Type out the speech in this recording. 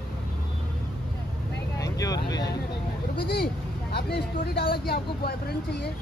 Thank you Urfi ji. Urfi ji, आपने story डाला कि आपको बॉयफ्रेंड चाहिए।